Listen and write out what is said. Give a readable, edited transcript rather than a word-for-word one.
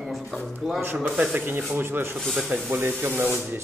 Можно там сглаживать. Чтобы опять-таки не получилось, что тут опять более темное вот здесь.